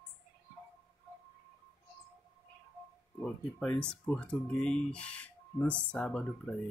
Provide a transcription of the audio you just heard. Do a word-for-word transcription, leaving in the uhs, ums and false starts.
Coloquei para esse português no sábado pra ele.